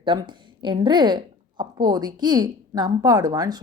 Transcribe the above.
என்று அப்போதைக்கு நம்பாடுவான்.